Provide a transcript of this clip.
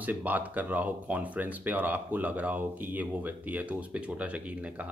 से बात कर रहा हो कॉन्फ्रेंस पे और आपको लग रहा हो कि ये वो व्यक्ति है। तो उस पर छोटा शकील ने कहा।